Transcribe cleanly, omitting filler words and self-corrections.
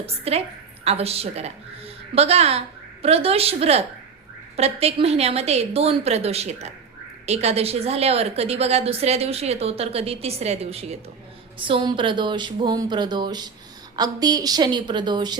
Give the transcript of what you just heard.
Subscribe अवश्य करा. बघा, प्रदोष व्रत प्रत्येक महिन्यामध्ये दोन प्रदोष येतात. एकादशी झाल्यावर कधी बघा दुसऱ्या दिवशी येतो तर कधी तिसऱ्या दिवशी येतो. सोम प्रदोष, भौम प्रदोष, अगदी शनी प्रदोष.